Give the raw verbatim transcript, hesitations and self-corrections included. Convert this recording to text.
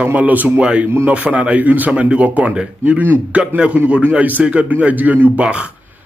Man la sum waay mun na fanaan ay une semaine di ko compter. Ñii duñu gat, nekkuñu ko, duñu ay sëykat, duñu ay jigéen yu baax.